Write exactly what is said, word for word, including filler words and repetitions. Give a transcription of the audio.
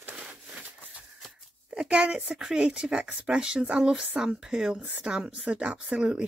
Again, it's a Creative Expressions. I love Sam Poole stamps. They're absolutely